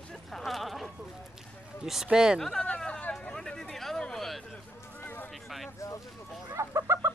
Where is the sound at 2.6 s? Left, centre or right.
Centre.